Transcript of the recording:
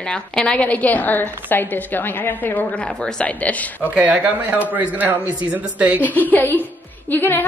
Now. And I got to get our side dish going. I got to figure out what we're going to have for our side dish. Okay, I got my helper. He's going to help me season the steak. Yeah, you going to